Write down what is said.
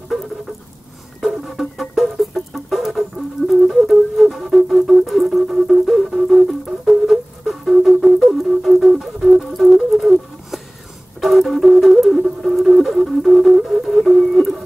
(no speech)